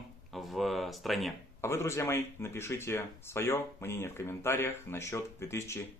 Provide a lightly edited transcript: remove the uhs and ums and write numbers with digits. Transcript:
в стране. А вы, друзья мои, напишите свое мнение в комментариях насчет 2000.